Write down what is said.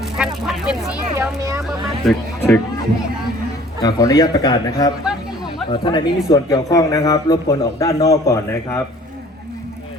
คันเป็นสีเขียวเมียบ่มา เช็คเช็ค ขออนุญาตประกาศนะครับ ท่านใดไม่มีส่วนเกี่ยวข้องนะครับรบกวนออกด้านนอกก่อนนะครับ